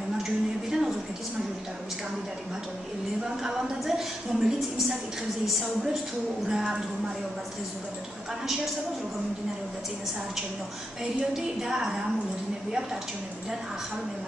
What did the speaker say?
მემარჯვენეებიდან ოზურგეთის მაჟორიტარობის კანდიდატი ბატონი ლევან კალანდაძე, რომელიც იმ საკითხებზე ისაუბრებს, თუ რა მდგომარეობა დღეს ზოგადად ქვეყანაში არსებობს, როგორ მიმდინარეობდა წინა საარჩევნო პერიოდი და რა მოლოდინები აქვთ არჩევნებიდან ახალ.